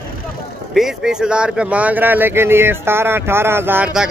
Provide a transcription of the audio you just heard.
20-20 हजार रुपये मांग रहा है, लेकिन ये 17-18 हजार तक।